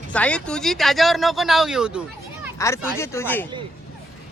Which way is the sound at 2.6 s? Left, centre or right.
Centre.